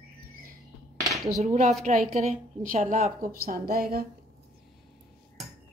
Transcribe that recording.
तो ज़रूर आप ट्राई करें, इंशाल्लाह आपको पसंद आएगा।